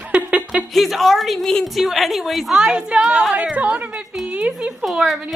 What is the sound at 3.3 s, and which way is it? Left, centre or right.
Speech, right.